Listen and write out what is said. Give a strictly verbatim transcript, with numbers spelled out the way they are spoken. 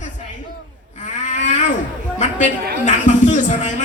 อ้าว มันเป็นหนังบักตื้อสมัย